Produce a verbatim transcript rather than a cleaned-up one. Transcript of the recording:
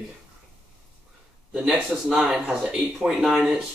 The Nexus nine has an eight point nine inch.